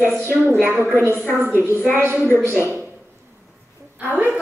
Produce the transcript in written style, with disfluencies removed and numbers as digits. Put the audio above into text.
Ou la reconnaissance de visage ou d'objets. Ah oui.